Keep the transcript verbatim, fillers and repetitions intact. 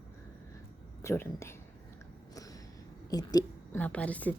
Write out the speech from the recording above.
చూడండి, ఇది మా పరిస్థితి.